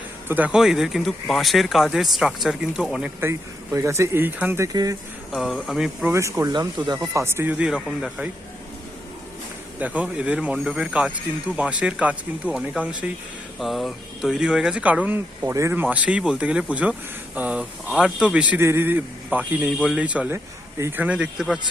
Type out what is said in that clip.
তো দেখো এদের কিন্তু বাঁশের কাজের স্ট্রাকচার কিন্তু অনেকটাই হয়ে গেছে। এইখান থেকে আমি প্রবেশ করলাম। তো দেখো ফার্স্টে যদি এরকম দেখাই, দেখো এদের মণ্ডপের কাজ কিন্তু, বাঁশের কাজ কিন্তু অনেকাংশেই তৈরি হয়ে গেছে, কারণ পরের মাসেই বলতে গেলে পুজো, আর তো বেশি দেরি বাকি নেই বললেই চলে। এইখানে দেখতে পাচ্ছি।